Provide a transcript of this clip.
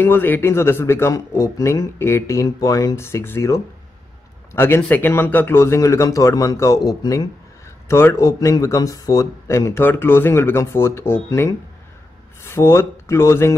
Was 18, so this will become opening 18.60. Again, second month ka closing will become third month ka opening. Third opening becomes fourth, I mean third closing will become fourth opening. Fourth closing